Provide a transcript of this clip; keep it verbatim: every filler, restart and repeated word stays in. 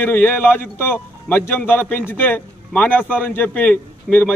మీరు ఏ లాజిక్తో మద్యం ధర పెంచితే మానేస్తారని చెప్పి మీరు.